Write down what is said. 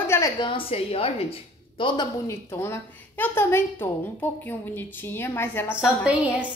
De elegância aí, ó, gente. Toda bonitona. Eu também tô um pouquinho bonitinha, mas ela tá Só tem essa.